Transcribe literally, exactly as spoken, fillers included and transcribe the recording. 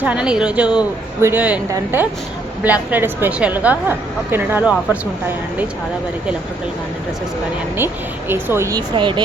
Channel. ఈరోజు video ఏంటంటే black Friday స్పెషల్గా కెనడాలో ఆఫర్స్ ఉంటాయండి చాలా వరకు, ఎలక్ట్రికల్ కానీ డ్రెస్సెస్ కానీ అన్నీ. సో ఈ ఫ్రైడే.